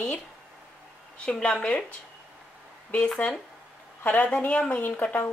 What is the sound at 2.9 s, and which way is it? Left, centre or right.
A woman's voice, left.